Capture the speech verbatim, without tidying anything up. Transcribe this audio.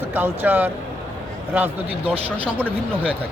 Culture, রাজনৈতিক দর্শন সম্পূর্ণ ভিন্ন হয়ে থাকে।